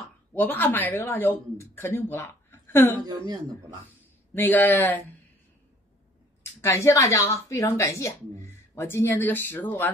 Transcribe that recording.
我爸买这个辣椒肯定不辣。辣椒面都不辣。那个，感谢大家啊，非常感谢。我今天这个石头完。